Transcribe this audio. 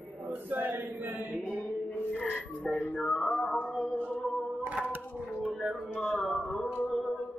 حسيني. لما.